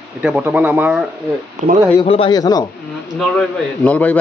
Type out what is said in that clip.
এতিয়া বৰ্তমান আমাৰ তোমালোকে হেৰিৰ ফালৰ পৰা আহি আছা ন? নলবাৰীৰ পৰা।